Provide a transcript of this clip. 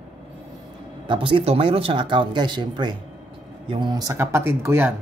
Tapos ito, mayroon siyang account guys, syempre. Yung sa kapatid ko yan.